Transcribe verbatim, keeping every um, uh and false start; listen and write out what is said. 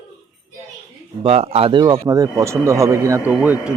বা আদেও আপনাদের পছন্দ হবে কিনা, তবুও একটু।